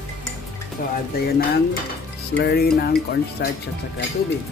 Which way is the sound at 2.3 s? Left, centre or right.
Left.